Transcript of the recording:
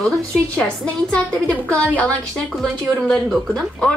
Oldum. Süreç içerisinde internette bir de bu klavyeyi alan kişilerin kullanıcı yorumlarını da okudum.